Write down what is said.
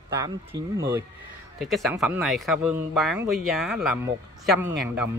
8, 9, 10. Thì cái sản phẩm này Kha Vương bán với giá là 100.000 đồng.